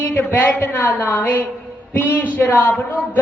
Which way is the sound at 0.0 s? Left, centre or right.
Left.